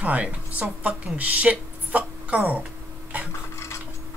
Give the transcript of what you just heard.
Time. So fucking shit. Fuck off.